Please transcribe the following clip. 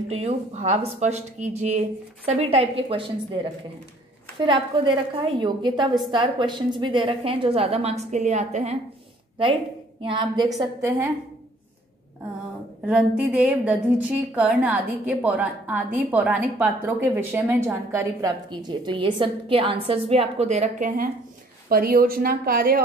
To you, भाव स्पष्ट कीजिए, सभी टाइप के क्वेश्चंस दे रखे हैं। फिर आपको दे रखा है योग्यता विस्तार क्वेश्चंस भी दे रखे हैं जो ज़्यादा मार्क्स के लिए आते हैं, राइट। यहाँ आप देख सकते हैं रंतिदेव, दधीची, कर्ण आदि पौराणिक पात्रों के विषय में जानकारी प्राप्त कीजिए। तो ये सब के आंसर्स भी आपको दे रखे हैं। परियोजना कार्य।